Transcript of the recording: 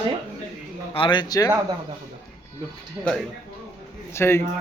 আর হচ্ছে সেই।